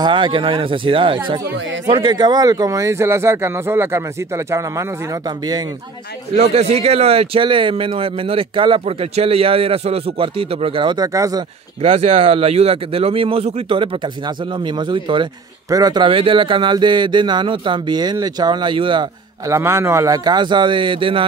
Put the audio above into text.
Ajá, que no hay necesidad, exacto. Porque cabal, como dice la Zarca, no solo la Carmencita le echaban la mano, sino también... Lo que sí que lo del Chele en menor escala, porque el Chele ya era solo su cuartito, porque la otra casa, gracias a la ayuda de los mismos suscriptores, porque al final son los mismos suscriptores, pero a través del canal de Nano también le echaban la ayuda a la mano a la casa de Nano.